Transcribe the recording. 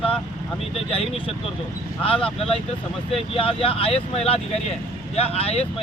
आम्ही इथे जाहीर निषेध करतो. आज आपल्याला इथे समजते की आज या IAS महिला अधिकारी आहे, या IAS.